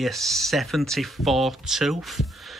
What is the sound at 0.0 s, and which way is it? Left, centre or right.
Speech, centre.